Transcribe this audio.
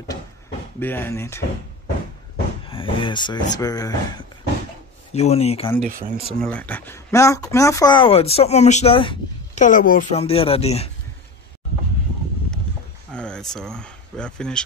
Behind it. Yeah, so it's very unique and different, something like that. May I forward something I should tell about from the other day. Alright, so we are finished.